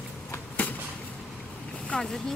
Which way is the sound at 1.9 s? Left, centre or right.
Centre.